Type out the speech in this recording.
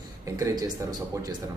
Encourage చేస్తారు, support చేస్తారు.